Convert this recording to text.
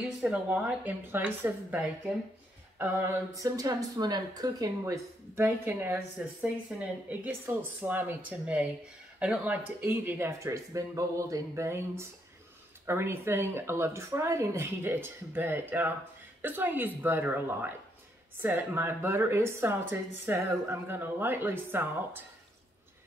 Use it a lot in place of bacon. Sometimes when I'm cooking with bacon as a seasoning, it gets a little slimy to me. I don't like to eat it after it's been boiled in beans or anything. I love to fry it and eat it, but that's why I use butter a lot. So my butter is salted, so I'm going to lightly salt.